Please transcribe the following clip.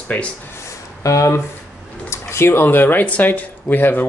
Space. Here on the right side we have a